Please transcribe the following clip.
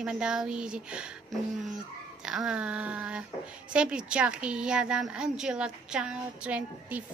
Mandawi, Simply Jackie Yadam, Angela Chow 24.